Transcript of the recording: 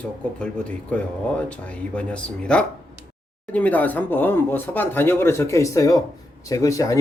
좋고 벌브도 있고요. 자, 2번이었습니다. 입니다. 3번 뭐 서반 단역으로 적혀 있어요. 제 글씨 아니.